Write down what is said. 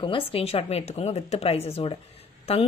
ஸ்க்ரீன்ஷாட்மே எடுத்துக்கோங்க வித் ப்ரைஸஸோட. தங்க.